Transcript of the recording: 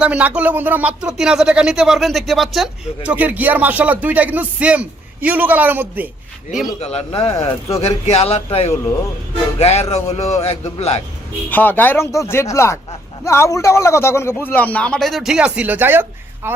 আমি না করলে বন্ধুরা মাত্র 3000 টাকা নিতে পারবেন। দেখতে পাচ্ছেন চোখের গিয়ার মার্শাল্লাহ দুইটা কিন্তু সেম ইয়েলো কালারের মধ্যে। ইয়েলো কালার না, চোখের কালারটাই হলো, গায়ের রং হলো একদম ব্ল্যাক। হ্যাঁ, গায়ের রং তো জেড ব্ল্যাক। না, উল্টা পাল্টা কথা কোনকে বুঝলাম না, আমারটাই তো ঠিক আছিল। যাই হোক।